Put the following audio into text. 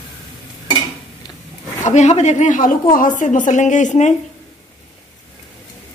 अब यहाँ पे देख रहे हैं आलू को हाथ से मसल लेंगे इसमें।